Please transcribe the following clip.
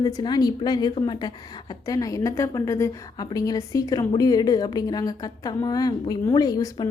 இருந்துச்சுன்னா நீ இப்படிலாம் இருக்க மாட்டேன். அத்தை நான் என்னத்த பண்ணுறது அப்படிங்கிற, சீக்கிரம் முடிவு எடு அப்படிங்கிறாங்க. கத்தாமல் மூளையை யூஸ் பண்ணு.